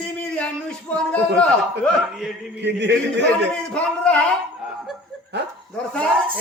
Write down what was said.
మీది అన్నుషిపోను కదా. కింది పనులు మీది పనులురా. దొరసా.